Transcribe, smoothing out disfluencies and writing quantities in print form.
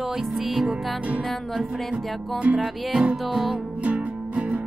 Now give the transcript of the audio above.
Y sigo caminando al frente a contraviento.